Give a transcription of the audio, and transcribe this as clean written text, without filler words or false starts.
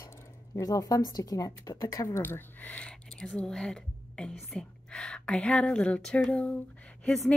Your little thumb sticking out, put the cover over. And he has a little head, and you sing, I had a little turtle, his name.